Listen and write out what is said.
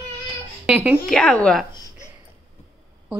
क्या हुआ?